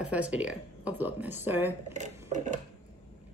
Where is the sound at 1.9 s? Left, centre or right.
Right.